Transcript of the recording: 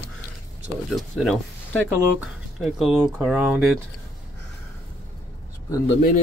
So just, you know, take a look around it. Spend a minute.